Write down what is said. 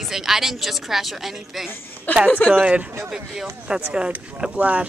I didn't just crash or anything. That's good. No big deal. That's good. I'm glad.